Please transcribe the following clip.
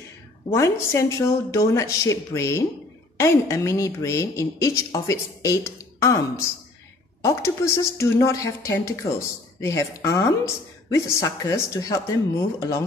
One central donut-shaped brain and a mini brain in each of its 8 arms. Octopuses do not have tentacles. They have arms with suckers to help them move along.